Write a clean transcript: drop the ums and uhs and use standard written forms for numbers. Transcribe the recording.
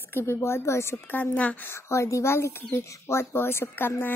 की भी बहुत बहुत शुभकामना और दिवाली की भी बहुत बहुत शुभकामना।